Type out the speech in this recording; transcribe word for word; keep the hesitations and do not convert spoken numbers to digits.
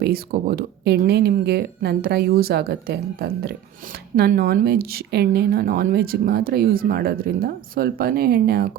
ಬೇಯಿಸ್ಕೋಬೋದು. ಎಣ್ಣೆ ನಿಮಗೆ ನಂತರ ಯೂಸ್ ಆಗುತ್ತೆ ಅಂತಂದರೆ. ನಾನು ನಾನ್ ವೆಜ್ ಎಣ್ಣೆನ ನಾನ್ ವೆಜ್ಜಿಗೆ ಮಾತ್ರ ಯೂಸ್ ಮಾಡೋದ್ರಿಂದ ಸ್ವಲ್ಪನೇ ಎಣ್ಣೆ ಹಾಕೋ.